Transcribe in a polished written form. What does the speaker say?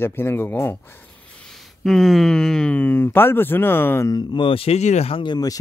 잡히는 거고, 밟아주는 뭐 세지를 한 개, 뭐.